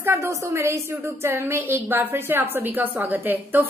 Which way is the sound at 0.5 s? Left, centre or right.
Right.